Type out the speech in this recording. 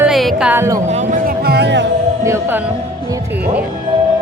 เลกาหลง เอาไม่สะพายอ่ะ เดี๋ยวก่อนนี่ถือเนี่ย